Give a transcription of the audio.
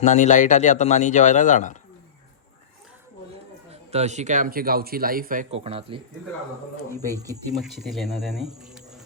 नानी light आली, आता नानी जेवायला जाणार. तर अशी काय आमची गावची लाईफ आहे कोकणातली. ही बाई, किती मच्छी दिली ना त्याने.